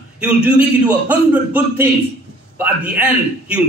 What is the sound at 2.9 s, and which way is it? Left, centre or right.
Speech, centre.